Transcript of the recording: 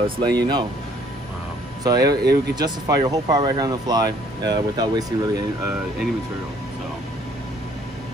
It's letting you know. Wow. So it could justify your whole part right here on the fly without wasting really any material. So.